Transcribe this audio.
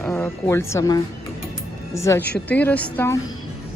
кольцами за 400.